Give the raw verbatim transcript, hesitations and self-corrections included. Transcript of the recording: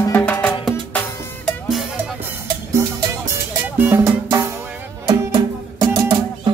(no speech)